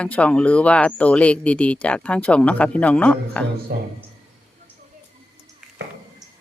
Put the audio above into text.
างช่องหรือว่าตัวเลขดีๆ จากทางช่องเนาะค่ะพี่น้องเนาะค่ะ สอง